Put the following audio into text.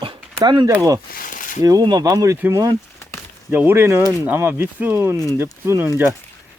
따는 작업 요것만 마무리 되면 이제 올해는 아마 밑순 옆순은 이제.